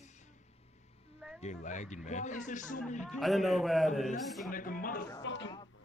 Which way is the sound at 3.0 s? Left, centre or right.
Centre.